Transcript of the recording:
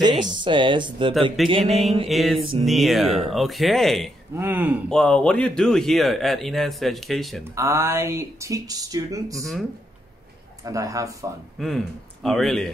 This says the beginning is near. Okay. Well, what do you do here at Enhanced Education? I teach students and I have fun. Oh, really?